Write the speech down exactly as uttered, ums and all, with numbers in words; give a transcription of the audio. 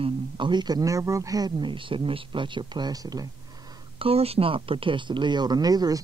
Or he could never have had me," said Miss Fletcher placidly. "Course not," protested Leota. "Neither is